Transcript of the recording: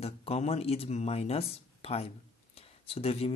The common is minus 5. So the